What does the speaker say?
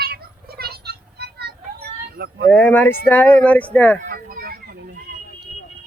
এ মারিস না, এ মারিস না।